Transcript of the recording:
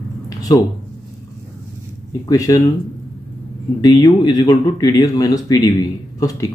So equation du is equal to TdS minus PdV, first.